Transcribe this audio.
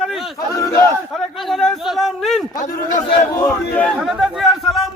খাজুর গাছ। তারেক রহমানের সালাম নিন। খাজুর গাছে ভোট দিন। খালেদা জিয়ার সালাম।